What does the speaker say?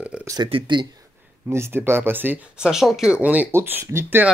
cet été, n'hésitez pas à passer. Sachant que on est au-dessus, l'ictère.